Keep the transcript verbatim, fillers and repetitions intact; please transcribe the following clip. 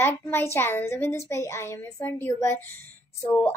Back to my channel, Davinder Sperry. I am a fun tuber. So.